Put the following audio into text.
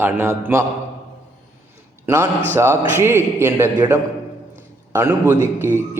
அனாத்மா. நான் சாட்சி என்ற திடம் அனுபூதிக்கு.